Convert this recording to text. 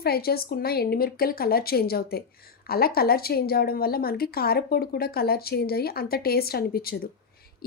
Fry చేసుకున్న ఎండుమిరపకాయలు colour change అవుతాయి. అలా కలర్ చేంజ్ అవడం వల్ల మనకి కారపొడి కూడా కలర్ చేంజ్ అయ్యి అంత టేస్ట్ అనిపించదు.